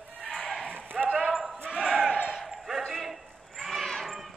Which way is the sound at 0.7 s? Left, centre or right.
Right.